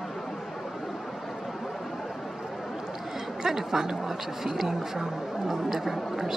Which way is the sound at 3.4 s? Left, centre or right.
Centre.